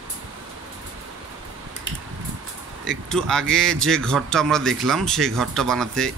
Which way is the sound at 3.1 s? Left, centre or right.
Centre.